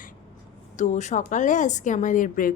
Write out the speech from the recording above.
তো সকালে আজকে আমাদের।